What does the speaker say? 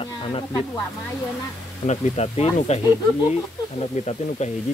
Anak Kadua mah ayeuna. Anak Bitati nu kahiji, anak Bitati nu kahiji.